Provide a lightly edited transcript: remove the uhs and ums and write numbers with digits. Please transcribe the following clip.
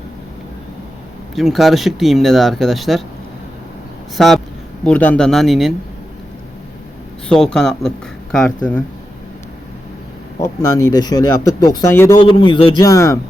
Şimdi karışık diyeyim dedi arkadaşlar. Sağ buradan da Nani'nin sol kanatlık kartını. Hop, Nani'yi de şöyle yaptık. 97 olur muyuz hocam?